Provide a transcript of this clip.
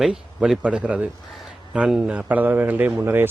வெளிப்படுகிறது. நான் பல தடவைகளிலே முன்னரே.